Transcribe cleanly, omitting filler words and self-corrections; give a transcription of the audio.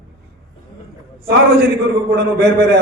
ಸಾರ್ವಜನಿಕರಿಗೂ ಕೂಡ ಬೇರೆ ಬೇರೆ.